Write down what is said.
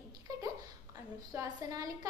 එකට අනුශ්වාස නාලිකා.